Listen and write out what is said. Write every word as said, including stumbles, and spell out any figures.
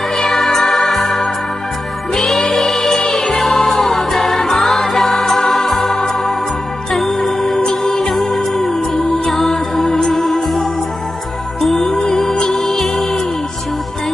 Mary ലോകമാതാ. കണ്ണിലുണ്ണിയാകും ഉണ്ണിയേശു.